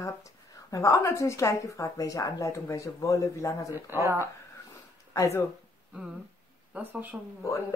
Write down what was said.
Und dann war auch natürlich gleich gefragt, welche Anleitung, welche Wolle, wie lange sie gebraucht. Ja. Also, Das war schon.